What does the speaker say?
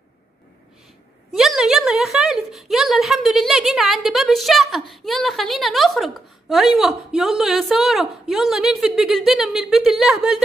يلا يلا يا خالد، يلا الحمد لله جينا عند باب الشقة، يلا خلينا نخرج. أيوه يلا يا سارة، يلا ننفد بجلدنا من البيت اللهبل ده.